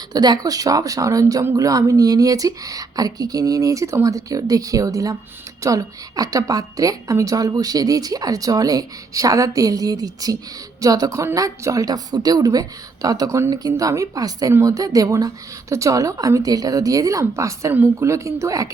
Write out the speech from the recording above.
তো দেখো সব সরঞ্জামগুলো আমি নিয়ে নিয়েছি, আর কী কী নিয়ে নিয়েছি তোমাদেরকে দেখিয়েও দিলাম। চলো একটা পাত্রে আমি জল বসিয়ে দিয়েছি আর জলে সাদা তেল দিয়ে দিচ্ছি। যতক্ষণ না জলটা ফুটে উঠবে ততক্ষণ কিন্তু আমি পাস্তার মধ্যে দেবো না। তো চলো আমি তেলটা তো দিয়ে দিলাম, পাস্তার মুখগুলো কিন্তু এক